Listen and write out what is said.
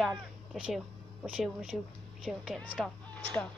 God. We're two. We're two. We're two. We're two. Okay, let's go. Let's go.